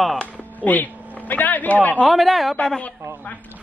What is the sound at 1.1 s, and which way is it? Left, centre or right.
Speech, left.